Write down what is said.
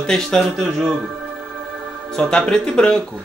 Tô testando o teu jogo. Só tá preto e branco.